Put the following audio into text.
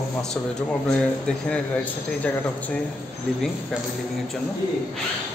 Master bedroom আপনি দেখেন right সাইডে এই জায়গাটা হচ্ছে লিভিং, ফ্যামিলি লিভিংয়ের জন্য।